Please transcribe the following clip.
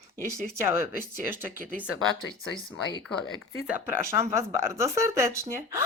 Jeśli chciałybyście jeszcze kiedyś zobaczyć coś z mojej kolekcji, zapraszam Was bardzo serdecznie.